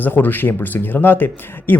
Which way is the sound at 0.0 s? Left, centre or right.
Left.